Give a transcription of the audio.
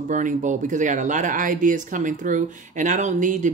Burning Bold, because I got a lot of ideas coming through and I don't need to